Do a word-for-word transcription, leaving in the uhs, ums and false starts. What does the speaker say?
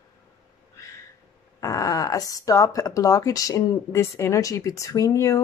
uh, a stop, a blockage in this energy between you.